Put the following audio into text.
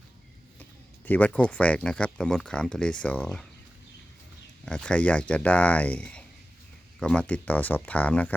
ที่วัดโคกแฝกนะครับตำบลขามทะเลสอ ใครอยากจะได้ ก็มาติดต่อสอบถามนะครับ